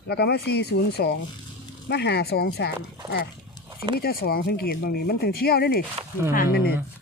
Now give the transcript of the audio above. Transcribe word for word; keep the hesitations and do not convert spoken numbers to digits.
แล้วก็มาสี่ศูนย์สองมาหาสองสามอ่ะสิมีแต่สองสังเกตบางนี่มันถึงเที่ยวได้นี่เห็นไหมนี่